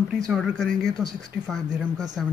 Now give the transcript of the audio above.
Company से order करेंगे तो 65 दिरहम का 7।